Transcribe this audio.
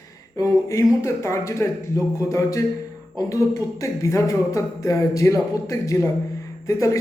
এবং এই মুহূর্তে তার যেটা লক্ষ্য তা হচ্ছে অন্তত প্রত্যেক বিধানসভা অর্থাৎ জেলা, প্রত্যেক জেলা 43।